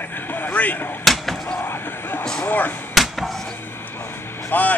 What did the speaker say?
3, 4, 5.